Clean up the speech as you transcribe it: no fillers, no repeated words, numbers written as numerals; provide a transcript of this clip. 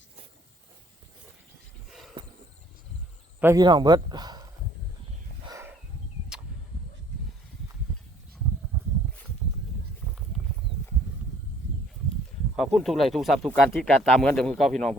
ไปพี่น้องเบิด ขอบคุณทุกไลค์ทุกซับทุกการที่การตามเหมือนเดิมคือเก่าพี่น้อง